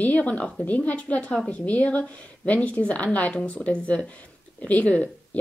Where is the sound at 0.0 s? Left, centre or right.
Left.